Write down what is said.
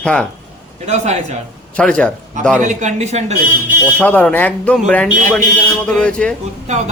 এটাও 4.5। 4.5, দারুণ। খালি কন্ডিশনটা দেখুন। অসাধারণ, একদম ব্র্যান্ড নিউ কন্ডিশনের মতো রয়েছে। কোথাও।